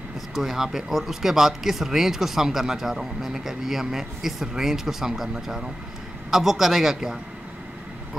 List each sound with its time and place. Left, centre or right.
0.3 s a man's voice: centre